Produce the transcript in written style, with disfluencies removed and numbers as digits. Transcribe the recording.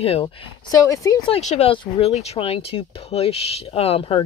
So it seems like Shavel's really trying to push her